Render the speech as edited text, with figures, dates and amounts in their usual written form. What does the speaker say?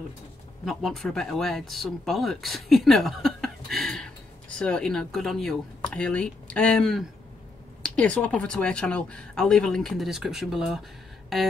not want for a better word, some bollocks, you know. So, you know, good on you, Hayley. Yeah, so hop over to her channel. I'll leave a link in the description below.